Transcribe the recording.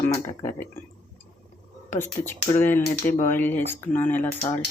టమాటా curry. First చిక్కుడుకాయలను అయితే boil చేసుకున్నాను ఇలా సాల్ట్.